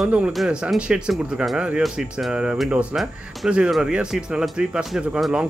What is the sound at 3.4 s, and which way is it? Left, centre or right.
Speech, centre.